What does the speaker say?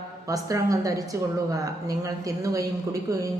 വസ്ത്രങ്ങൾ ധരിച്ചുകൊള്ളുക. നിങ്ങൾ തിന്നുകയും കുടിക്കുകയും.